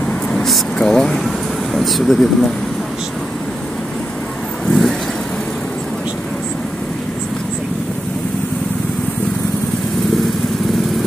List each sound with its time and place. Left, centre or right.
0.3 s air conditioning: centre
4.6 s vehicle: centre